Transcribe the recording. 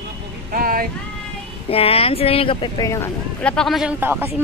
Hi! Yan, sila yung nag-prepare ng ano. Wala pa ako masyadong tao kasi.